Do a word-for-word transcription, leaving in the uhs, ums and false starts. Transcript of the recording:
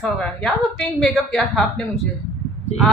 होगा। यार वो पिंक मेकअप किया था आपने मुझे।